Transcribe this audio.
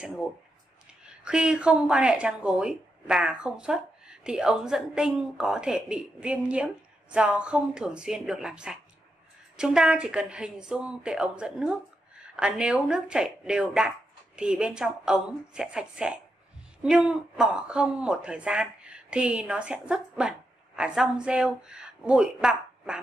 Chăn gối. Khi không quan hệ chăn gối và không xuất thì ống dẫn tinh có thể bị viêm nhiễm do không thường xuyên được làm sạch. Chúng ta chỉ cần hình dung cái ống dẫn nước, nếu nước chảy đều đặn thì bên trong ống sẽ sạch sẽ. Nhưng bỏ không một thời gian thì nó sẽ rất bẩn, rong rêu, bụi bặm bám.